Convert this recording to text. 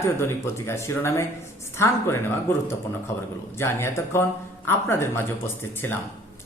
দৈনিক পত্রিকার শিরোনামে স্থান করে নেওয়া গুরুত্বপূর্ণ খবরগুলো, যা নিয়ে এতক্ষণ আপনাদের মাঝে উপস্থিত ছিলাম।